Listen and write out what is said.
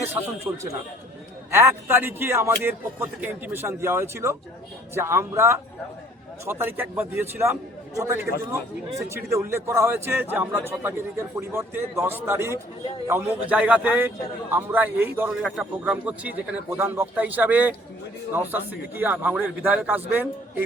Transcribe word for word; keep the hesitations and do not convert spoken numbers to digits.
শাসন চলছে না। এক তারিখে আমাদের পক্ষ থেকে ইন্টিমেশন দেওয়া হয়েছিল যে আমরা ছ তারিখে একবার দিয়েছিলাম, ছ তারিখের জন্য সে চিঠিতে উল্লেখ করা হয়েছে যে আমরা ছ তারিখের পরিবর্তে দশ তারিখ অমুক জায়গাতে আমরা এই ধরনের একটা প্রোগ্রাম করছি, যেখানে প্রধান বক্তা হিসাবে নওশাদ সিদ্দিকী ভাঙড়ের বিধায়ক আসবেন। এই।